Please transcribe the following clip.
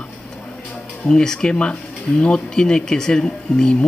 Un esquema no tiene que ser ni muy